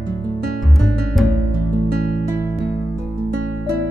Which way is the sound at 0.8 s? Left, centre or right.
Centre.